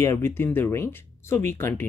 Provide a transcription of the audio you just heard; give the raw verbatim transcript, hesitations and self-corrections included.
We are within the range, so we continue.